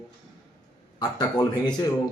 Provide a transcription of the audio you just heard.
8টা call ভেঙেছে এবং।